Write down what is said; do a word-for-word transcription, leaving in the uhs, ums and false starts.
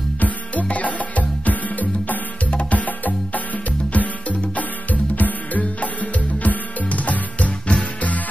Cumbia.